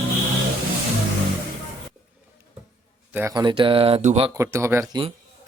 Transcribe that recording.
তো এখন এটা দুভাগ করতে হবে আর কি।